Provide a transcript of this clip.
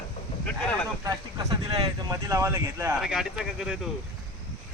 Cut करायला लागेल. Plastic कसा दिलाय, ते मध्ये लावायला घेतला. अरे, गाडीचा का करत तो?